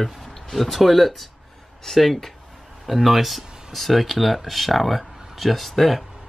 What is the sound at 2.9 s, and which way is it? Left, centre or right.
Speech, centre.